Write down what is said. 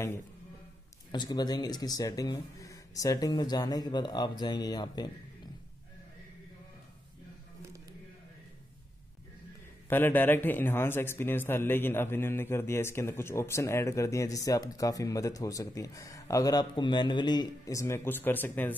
उसके बाद जाएंगे इसकी सेटिंग में। सेटिंग में जाने के बाद आप जाएंगे यहाँ पे, पहले डायरेक्ट ही इन्हांस एक्सपीरियंस था, लेकिन अब इन्होंने कर दिया इसके अंदर कुछ ऑप्शन ऐड कर दिए हैं जिससे आपकी काफ़ी मदद हो सकती है। अगर आपको मैनुअली इसमें कुछ कर सकते हैं।